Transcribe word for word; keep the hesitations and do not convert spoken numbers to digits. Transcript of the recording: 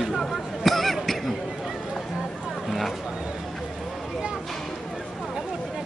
Na.